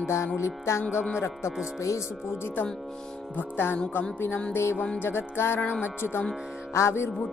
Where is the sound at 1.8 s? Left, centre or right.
Left.